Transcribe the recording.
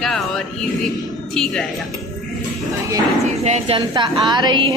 और इजी ठीक रहेगा। तो यही चीज़ है, जनता आ रही है।